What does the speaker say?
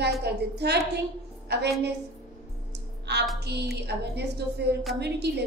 कर दे। Third thing, awareness. आपकी awareness तो फिर कम्युनिटी।